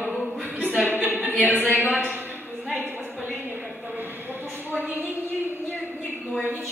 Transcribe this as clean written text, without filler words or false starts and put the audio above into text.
Ich sage, Ehre sei Gott. Вы знаете, воспаление как-то вот ушло, ни гноя, ничего.